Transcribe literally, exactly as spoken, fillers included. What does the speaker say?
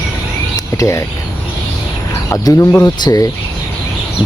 এটা এক। আর দুই নম্বর হচ্ছে।